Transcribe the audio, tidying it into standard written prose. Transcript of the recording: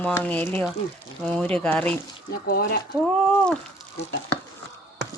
മാങ്ങയില്ലയോ, മോര് കറി, പിന്നെ കോര ഓ കൂട്ടാം.